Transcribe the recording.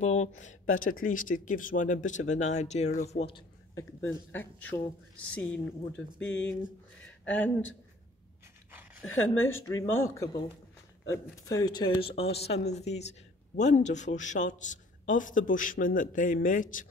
But at least it gives one a bit of an idea of what the actual scene would have been. And her most remarkable photos are some of these wonderful shots of the Bushmen that they met.